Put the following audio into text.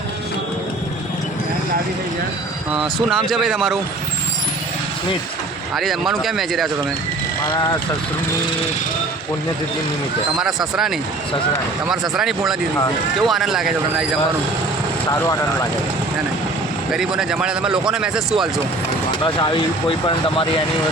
શું નામ છે ભાઈ તમારું? સ્મિત. આજે જમવાનું કેમ વેચી રહ્યા છો તમે? મારા સસરુની પુણ્યતિથિ નિમિત્તે. તમારા સસરાની? સસરાની. તમારા સસરાની પૂર્ણતિથિ છે. કેવો આનંદ લાગે છે તમને આજે જમવાનું? સારો આનંદ લાગે છે. હે ને? ગરીબોને જમાડે, તમે લોકોને મેસેજ શું આપશો? બસ આવી કોઈ પણ તમારી એની.